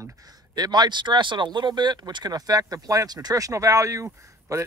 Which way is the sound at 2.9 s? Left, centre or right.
Right.